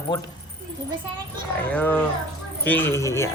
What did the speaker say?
बूट. अयो, ही ही ही.